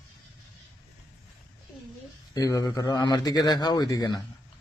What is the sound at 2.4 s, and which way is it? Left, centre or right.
A man's voice, centre.